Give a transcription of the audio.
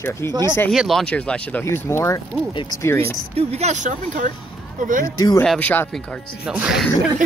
He said he had lawn chairs last year though. He was more experienced. Dude, we got a shopping cart over there. We do have shopping carts. No.